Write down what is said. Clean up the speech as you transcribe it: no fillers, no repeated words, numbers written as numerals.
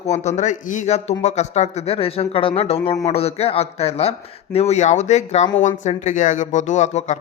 ಅಂತಂದರೆ ಈಗ ತುಂಬ ಕಷ್ಟ ಆಗ್ತಿದೆ, ರೇಷನ್ ಕಾರ್ಡನ್ನು ಡೌನ್ಲೋಡ್ ಮಾಡೋದಕ್ಕೆ ಆಗ್ತಾ ಇಲ್ಲ. ನೀವು ಯಾವುದೇ ಗ್ರಾಮ ಒನ್ ಸೆಂಟ್ರಿಗೆ ಆಗಿರ್ಬೋದು ಅಥವಾ.